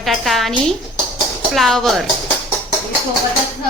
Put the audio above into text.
बटाटा आणि फ्लावर. सोबतच.